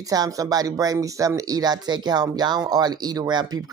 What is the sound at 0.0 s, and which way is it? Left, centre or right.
Speech, centre.